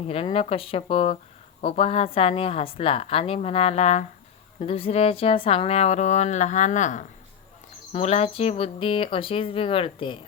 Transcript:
हिरण्यकश्यप उपहासाने हसला आणि म्हणाला, दुसऱ्याच्या सांगण्यावरून लहान मुलाची बुद्धी अशीच बिघडते.